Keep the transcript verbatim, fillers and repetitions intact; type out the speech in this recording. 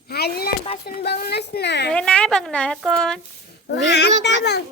हाडल्यापासून बघणंच ना. हे नाही बघणार कोण? आता बघ.